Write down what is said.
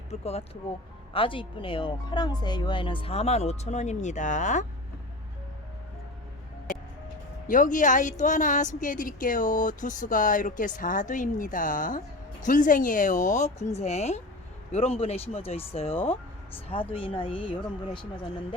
이쁠 것 같고 아주 이쁘네요. 파랑새 요 아이는 45,000원입니다. 여기 아이 또 하나 소개해 드릴게요. 두수가 이렇게 4두입니다. 군생이에요. 군생. 요런 분에 심어져 있어요. 4두인 아이 요런 분에 심어졌는데.